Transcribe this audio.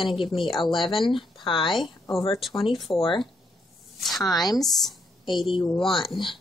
Going to give me 11 pi over 24 times 81.